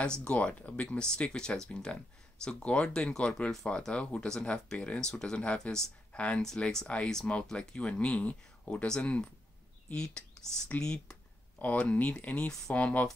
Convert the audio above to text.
As God, a big mistake which has been done. So God, the incorporeal Father, who doesn't have parents, who doesn't have his hands, legs, eyes, mouth like you and me, who doesn't eat, sleep, or need any form of